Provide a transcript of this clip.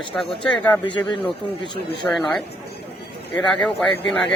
চেষ্টা করছে। এটা বিজেপির নতুন কিছু বিষয় নয়। এর আগেও কয়েকদিন আগে।